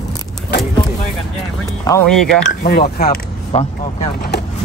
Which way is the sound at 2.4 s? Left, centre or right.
Left.